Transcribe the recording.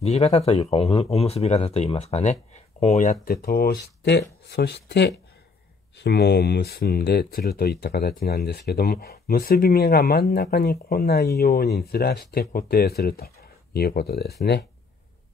D 型というかおむすび型といいますかね。こうやって通して、そして紐を結んで釣るといった形なんですけども、結び目が真ん中に来ないようにずらして固定するということですね。